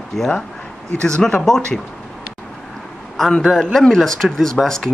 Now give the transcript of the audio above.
Yeah? It is not about him. And let me illustrate this by asking